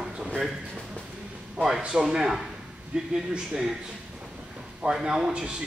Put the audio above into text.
Okay? All right, so now, get in your stance. All right, now I want you to see.